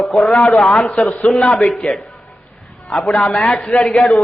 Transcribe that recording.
కుర్రాడు ఆన్సర్ 0 పెట్టాడు. అప్పుడు ఆ మాస్టర్ అడిగాడు,